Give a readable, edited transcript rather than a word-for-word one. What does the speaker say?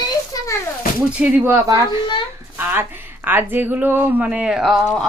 গুছিয়ে দিব আবার। আর আর যেগুলো মানে।